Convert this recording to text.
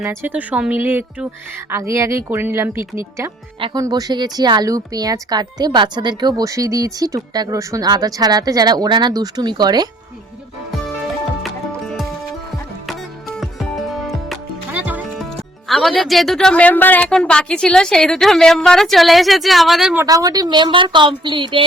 আছে, তো সব মিলিয়ে একটু আগে আগেই করে নিলাম পিকনিকটা। এখন বসে গেছি আলু পেঁয়াজ কাটতে, বাচ্চাদেরকেও বসিয়ে দিয়েছি টুকটাক রসুন আদা ছাড়াতে, যারা ওরা না দুষ্টুমি করে। আমাদের যে দুটো মেম্বার এখন বাকি ছিল সেই দুটো মেম্বারও চলে এসেছে। আমাদের মোটামুটি মেম্বার কমপ্লিট।